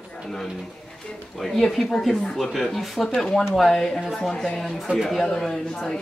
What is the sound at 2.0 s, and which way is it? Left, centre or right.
A man's voice, centre.